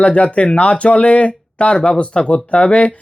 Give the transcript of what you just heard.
যাতে না চলে তার ব্যবস্থা করতে হবে।